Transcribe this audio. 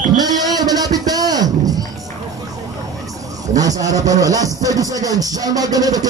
Mayor, malapit na! Nasa harapan mo. Last 30 seconds. John Mark Ganito.